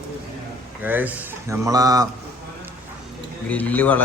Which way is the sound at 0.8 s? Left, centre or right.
Centre.